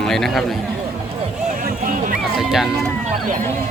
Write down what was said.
เลยนะครับนี่ อัศจรรย์